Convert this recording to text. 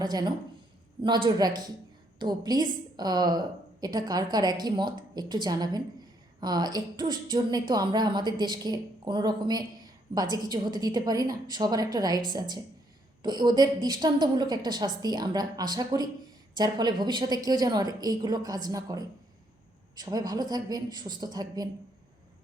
যেন নজর রাখি। তো প্লিজ এটা কার কার একই মত একটু জানাবেন। একটুর জন্যে তো আমরা আমাদের দেশকে কোনো রকমে বাজে কিছু হতে দিতে পারি না, সবার একটা রাইটস আছে। তো ওদের দৃষ্টান্তমূলক একটা শাস্তি আমরা আশা করি, যার ফলে ভবিষ্যতে কেউ যেন আর এইগুলো কাজ না করে। সবাই ভালো থাকবেন, সুস্থ থাকবেন।